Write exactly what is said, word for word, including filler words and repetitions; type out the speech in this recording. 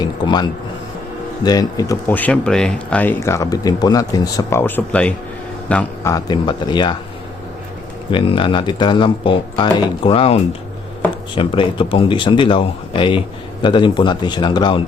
Command. Then ito po syempre ay ikakabit din po natin sa power supply ng ating baterya. Then uh, natitira lang po ay ground. Syempre ito pong isang dilaw ay dadalhin po natin siya ng ground.